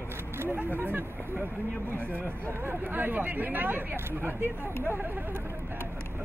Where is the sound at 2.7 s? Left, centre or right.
Right.